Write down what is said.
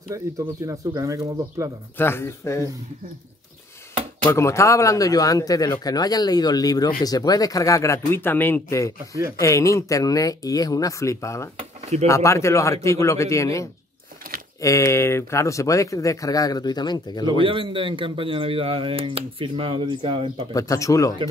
Y todo tiene azúcar, me como dos plátanos. Pues como estaba hablando yo antes, de los que no hayan leído el libro, que se puede descargar gratuitamente en internet y es una flipada. Sí, pero aparte de los artículos que tiene. Claro, se puede descargar gratuitamente. Que lo voy a vender en campaña de Navidad en firmado, dedicado en papel. Pues está chulo.